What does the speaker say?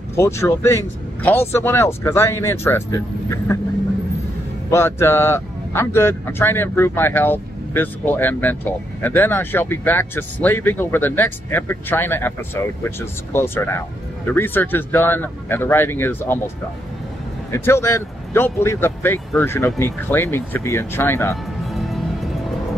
Cultural things, call someone else, because I ain't interested. But I'm good. I'm trying to improve my health, physical and mental. And then I shall be back to slaving over the next epic China episode, which is closer now. The research is done and the writing is almost done. Until then, don't believe the fake version of me claiming to be in China.